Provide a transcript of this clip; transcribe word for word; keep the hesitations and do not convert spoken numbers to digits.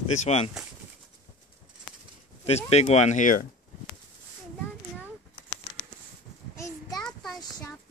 This one. This big one here. I don't know. Is that a shop?